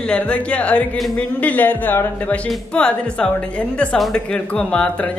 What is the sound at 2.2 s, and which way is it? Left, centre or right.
Speech, centre.